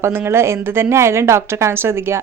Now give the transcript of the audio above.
അപ്പോൾ നിങ്ങൾ എന്ത് തന്നെ ആയാലും ഡോക്ടറെ കാണാൻ ശ്രദ്ധിക്കുക.